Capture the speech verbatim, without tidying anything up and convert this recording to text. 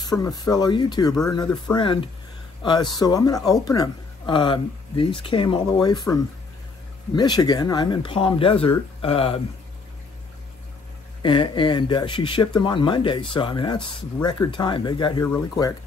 From a fellow YouTuber, another friend. Uh, so I'm gonna open them. Um, these came all the way from Michigan. I'm in Palm Desert. Um, and, and uh, she shipped them on Monday. So, I mean, that's record time. They got here really quick.